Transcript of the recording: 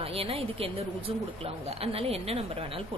ஏன்னா இதுக்கு எந்த ரூல்ஸும் கொடுக்கல அவங்க, அதனால என்ன நம்பர் வேணாலும்.